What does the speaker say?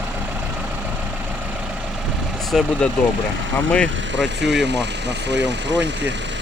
Все буде добре. А ми працюємо на своєму фронті.